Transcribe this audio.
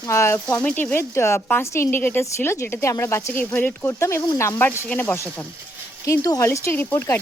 ফর্মেটিভে 5টা ইন্ডিকেটার্স ছিল, যেটাতে আমরা বাচ্চাকে ইভ্যালুয়েট করতাম এবং নাম্বার সেখানে বসাতাম। কিন্তু হলিস্টিক রিপোর্ট কার্ডে।